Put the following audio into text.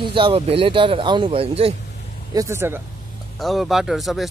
चाहिँ अब भेलेटार आउनु भयो भने चाहिँ यस्तो छ, अब बाटोहरू सबै।